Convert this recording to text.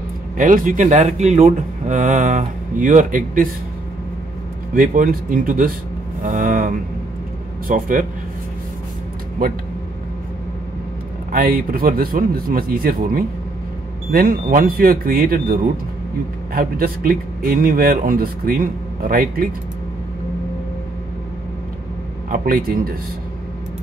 Else you can directly load your ECDIS waypoints into this software, but I prefer this one. This is much easier for me. Then once you have created the route, you have to just click anywhere on the screen, right click, apply changes.